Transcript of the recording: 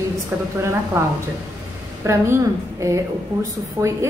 Com a doutora Ana Cláudia. Para mim, o curso foi